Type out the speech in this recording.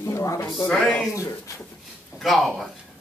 No, I don't go to same God.